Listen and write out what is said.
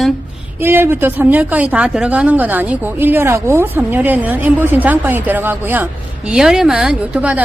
1열부터 3열까지 다 들어가는 건 아니고 1열하고 3열에는 엠보싱 장판이 들어가고요. 2열에만 요토바다